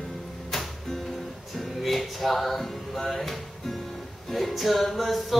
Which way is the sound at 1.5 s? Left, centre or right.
Centre.